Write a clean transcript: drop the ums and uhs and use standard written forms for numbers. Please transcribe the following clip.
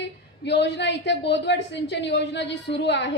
योजना इथे बोदवड सिंचन योजना जी सुरू आहे.